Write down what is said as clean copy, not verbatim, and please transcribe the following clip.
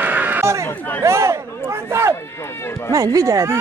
Menj, vigyed!